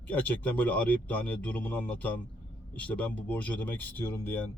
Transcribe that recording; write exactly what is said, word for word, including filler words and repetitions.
Gerçekten böyle arayıp da hani durumunu anlatan, işte ben bu borcu ödemek istiyorum diyen.